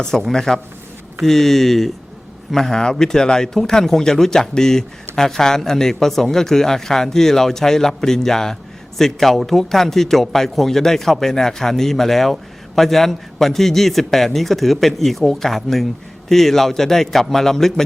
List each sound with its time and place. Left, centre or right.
0.0 s speech: centre